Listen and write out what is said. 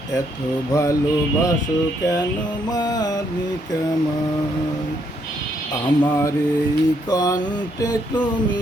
এত ভালোবাসো কেন মালিক আমায়? আমার এই কণ্ঠে তুমি।